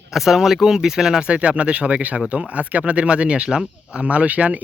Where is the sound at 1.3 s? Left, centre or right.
Right.